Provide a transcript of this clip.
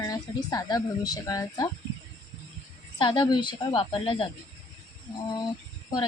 करण्यासाठी साधा भविष्यकाळ वापरला जातो. फॉर.